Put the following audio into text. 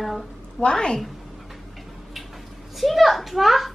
Why? See that draft?